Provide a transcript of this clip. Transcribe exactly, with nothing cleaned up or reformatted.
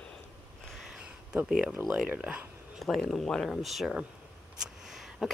They'll be over later to play in the water, I'm sure. Okay.